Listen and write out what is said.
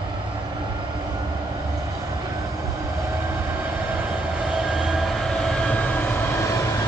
(no speech)